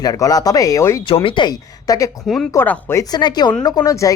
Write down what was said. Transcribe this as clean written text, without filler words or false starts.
গলা। তবে ওই জমিতেই তাকে খুন করা হয়েছে নাকি অন্য কোনো জায়গায়।